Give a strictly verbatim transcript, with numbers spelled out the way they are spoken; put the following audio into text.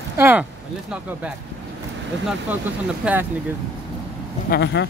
Uh. But let's not go back. Let's not focus on the past, niggas. Uh-huh.